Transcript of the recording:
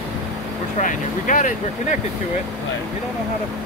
We're trying here. We got it. We're connected to it. Right. We don't know how to.